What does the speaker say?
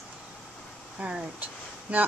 Alright, now